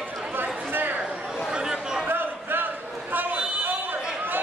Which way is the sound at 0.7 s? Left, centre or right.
Right.